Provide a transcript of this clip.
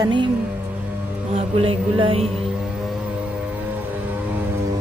Tanim, mga gulay-gulay.